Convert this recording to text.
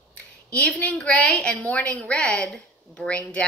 Evening gray and morning red bring down.